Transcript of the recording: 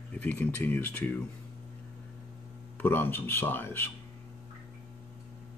If he continues to put on some size.